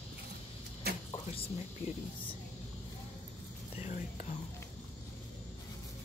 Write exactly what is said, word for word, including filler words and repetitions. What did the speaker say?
And of course, my beauties. There we go.